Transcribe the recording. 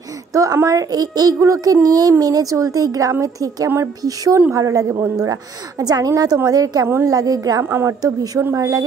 তো আমার এইগুলোকে নিয়েই মেনে চলতে এই গ্রামে থেকে আমার ভীষণ ভালো লাগে বন্ধুরা। জানি না তোমাদের কেমন লাগে গ্রাম, আমার তো ভীষণ ভালো লাগে।